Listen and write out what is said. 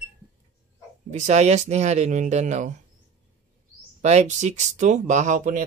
Visayas ni ha din Mindanao. 562, bahaw po ni.